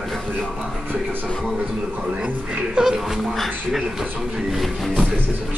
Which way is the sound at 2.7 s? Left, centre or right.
Centre.